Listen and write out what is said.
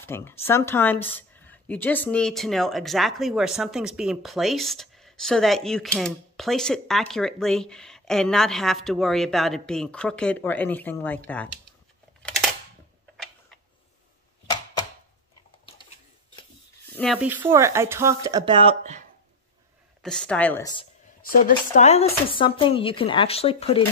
Sometimes you just need to know exactly where something's being placed so that you can place it accurately and not have to worry about it being crooked or anything like that. Now, before I talked about the stylus. So the stylus is something you can actually put in